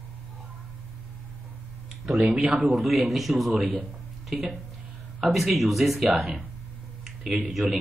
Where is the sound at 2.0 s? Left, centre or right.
Centre.